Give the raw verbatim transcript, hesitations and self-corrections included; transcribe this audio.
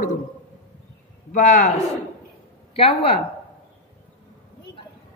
दो, बस। क्या हुआ?